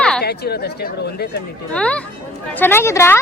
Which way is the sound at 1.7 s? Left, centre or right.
Centre.